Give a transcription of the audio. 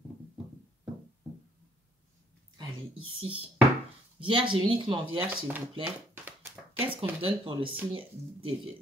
Allez, ici. Vierge et uniquement vierge, s'il vous plaît. Qu'est-ce qu'on me donne pour le signe des